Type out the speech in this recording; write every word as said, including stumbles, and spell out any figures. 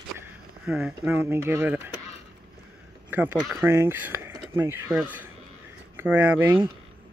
All right, now let me give it a couple cranks, make sure it's grabbing.